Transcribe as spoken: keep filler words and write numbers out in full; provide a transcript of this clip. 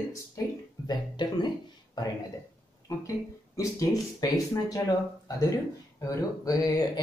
State vector എന്ന് പറയുന്നത്. Okay, ഈ സ്റ്റേറ്റ് സ്പേസ് എന്ന് വെച്ചാലോ അതൊരു ഒരു.